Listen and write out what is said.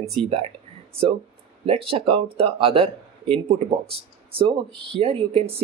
See that. So let's check out the other input box. So here you can see.